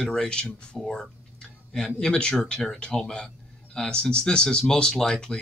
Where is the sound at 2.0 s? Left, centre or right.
Centre.